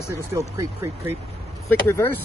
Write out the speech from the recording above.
It'll still creep, creep, creep. Flick reverse.